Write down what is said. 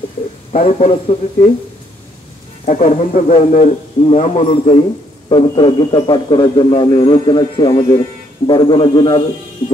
তারই ফলশ্রুতিতে এখন হিন্দু ধর্মের নিয়ম অনুযায়ী পবিত্র গীতা পাঠ করার জন্য আমি অনুরোধ জানাচ্ছি আমাদের বরগুনা জেলার।